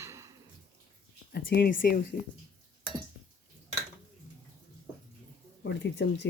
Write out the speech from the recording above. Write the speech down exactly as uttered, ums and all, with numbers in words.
આ ઝીણી સેવ છે, અડધી ચમચી.